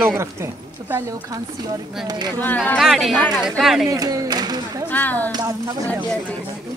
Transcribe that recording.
लोग रखते हैं। तो पहले वो खांसी और कोरोना के जो था उसका इलाज था बढ़िया।